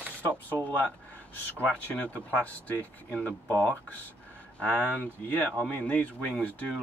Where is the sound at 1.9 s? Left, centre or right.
Left.